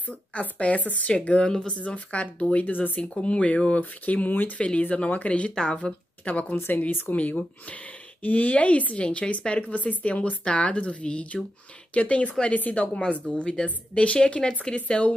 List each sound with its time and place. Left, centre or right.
0.3 s a woman's voice: left
2.7 s speech: left
3.0 s a woman's voice: left
4.3 s speech: left
4.6 s a woman's voice: left
5.5 s speech: centre
5.8 s speech: left
6.8 s a woman's voice: left
13.2 s speech: centre
13.7 s a woman's voice: left